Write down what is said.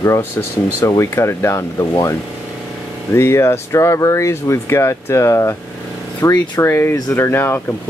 Grow system, so we cut it down to the one. The strawberries, we've got 3 trays that are now complete.